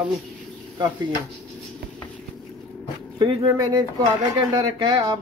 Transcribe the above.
काफ़ी है। फ्रिज में मैंने इसको आधा घंटा रखा है। आप।